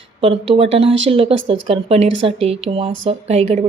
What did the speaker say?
परंतु वाटाणा हा शिल्लक असतोच, कारण पनीरसाठी किंवा असं काही गडबड.